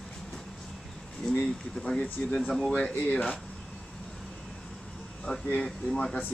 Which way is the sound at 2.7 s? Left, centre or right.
Left.